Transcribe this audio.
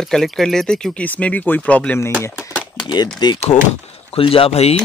Collect कर लेते क्योंकि इसमें भी कोई प्रॉब्लम नहीं है। ये देखो, खुल जा भाई।